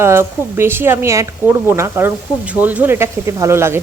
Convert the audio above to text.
খুব বেশি আমি অ্যাড করব না, কারণ খুব ঝোল ঝোল এটা খেতে ভালো লাগে।